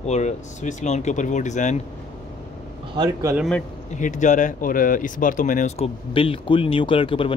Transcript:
और Swiss lawn के ऊपर वो डिज़ाइन हर कलर में हिट जा रहा है। और इस बार तो मैंने उसको बिल्कुल न्यू कलर के ऊपर।